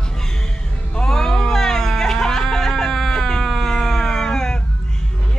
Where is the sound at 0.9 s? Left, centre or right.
Centre.